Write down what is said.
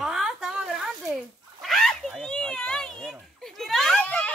Ah, estaba grande. Ay, ay, caballero. Mira.